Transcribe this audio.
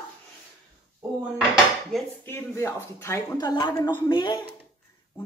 Und jetzt geben wir auf die Teigunterlage noch Mehl. Und